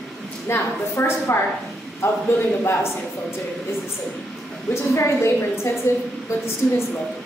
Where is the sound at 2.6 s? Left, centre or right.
Left.